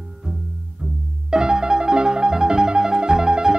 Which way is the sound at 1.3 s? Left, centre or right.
Right.